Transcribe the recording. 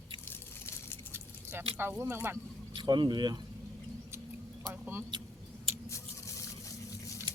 แซ่บคือเก่าแมงวัน ขมดี ก้อยขม